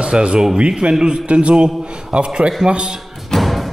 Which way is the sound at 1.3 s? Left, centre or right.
Right.